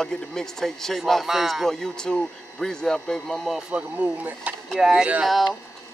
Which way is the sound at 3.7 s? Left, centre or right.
Centre.